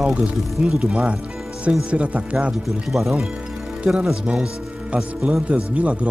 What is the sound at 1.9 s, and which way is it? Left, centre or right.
Speech, right.